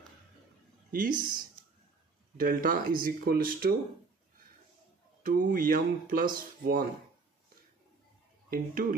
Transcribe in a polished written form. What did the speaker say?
Is delta is equals to 2m plus 1 into.